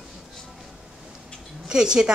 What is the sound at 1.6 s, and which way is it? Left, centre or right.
Speech, centre.